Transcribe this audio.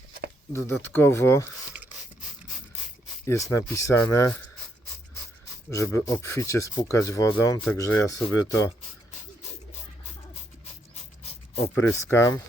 Dodatkowo jest napisane, żeby obficie spłukać wodą, także ja sobie to opryskam.